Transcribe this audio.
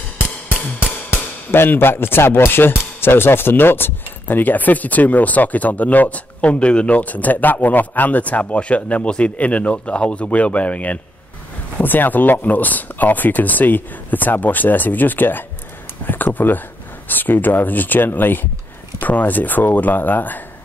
Bend back the tab washer so it's off the nut, then you get a 52mm socket on the nut, undo the nut and take that one off and the tab washer, and then we'll see the inner nut that holds the wheel bearing in. Once the outer lock nut's off, you can see the tab washer there, so if you just get a couple of screwdrivers and just gently prise it forward like that.